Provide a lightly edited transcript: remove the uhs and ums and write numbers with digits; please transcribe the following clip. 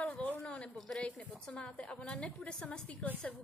Volno nebo break nebo co máte a ona nepůjde sama z té klece.